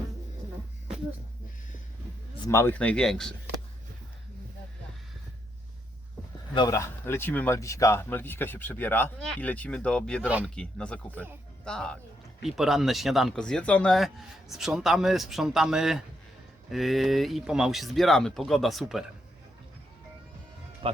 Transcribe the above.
Z małych największy. Dobra, lecimy Malwiśka. Malwiśka się przebiera i lecimy do Biedronki na zakupy. Tak. I poranne śniadanko zjedzone. Sprzątamy, sprzątamy i pomału się zbieramy. Pogoda super.